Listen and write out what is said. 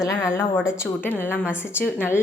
அதெல்லாம் நல்லா உடச்சி விட்டு நல்லா மசிச்சு நல்லா.